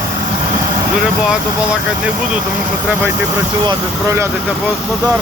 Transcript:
Дуже багато балакати не буду, тому що треба йти працювати, справлятися по господарству.